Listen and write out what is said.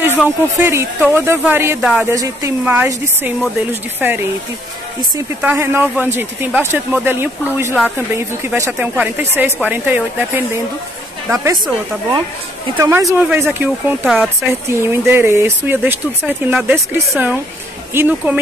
Vocês vão conferir toda a variedade. A gente tem mais de 100 modelos diferentes e sempre tá renovando, gente. Tem bastante modelinho plus lá também, viu? Que veste até um 46, 48, dependendo da pessoa, tá bom? Então, mais uma vez aqui o contato certinho, o endereço, e eu deixo tudo certinho na descrição e no comentário.